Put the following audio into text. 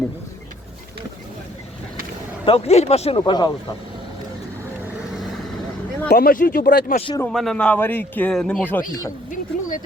Толкніть машину, пожалуйста. Поможіть убрать машину, у мене на аварійці, не можу от'їхати. Вімкнули.